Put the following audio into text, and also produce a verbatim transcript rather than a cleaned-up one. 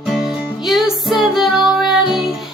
You said that already.